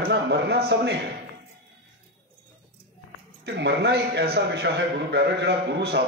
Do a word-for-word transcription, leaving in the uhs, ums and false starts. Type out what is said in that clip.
मरना मरना सबने है, ते मरना एक ऐसा विषय है गुरु प्यारो, जेह्ड़ा गुरु साहब।